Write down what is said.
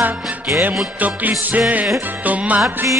Και μου το κλείσε το μάτι.